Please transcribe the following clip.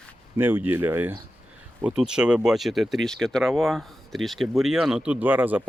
Не уділяю. Отут, що ви бачите, трішки трава, трішки бур'яну, тут два рази.